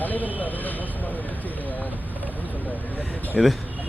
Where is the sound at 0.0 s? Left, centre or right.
Left.